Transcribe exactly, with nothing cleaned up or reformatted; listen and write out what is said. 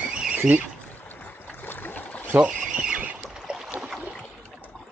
Sì. So.